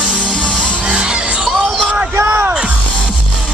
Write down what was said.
Oh my God!